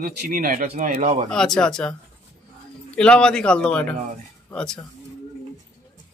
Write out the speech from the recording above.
চিনি না, এটা হচ্ছে তোমার এলাহাবাদি। আচ্ছা আচ্ছা, এলাহাবাদি কালদমা এটা। আচ্ছা।